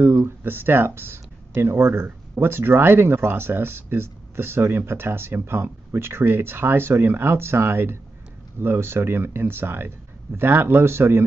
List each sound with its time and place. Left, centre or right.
0.0 s speech: right